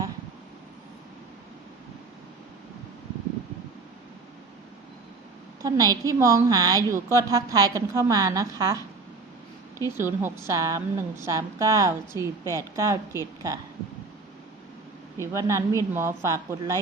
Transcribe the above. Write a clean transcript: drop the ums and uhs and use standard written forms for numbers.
ท่านไหนที่มองหาอยู่ก็ทักทายกันเข้ามานะคะ ที่ 0631394897 ค่ะ ศิวนันท์มีดหมอฝากกดไลค์